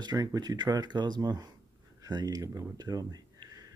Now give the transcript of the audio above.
Drink what you tried, Cosmo? You ain't gonna be able to tell me.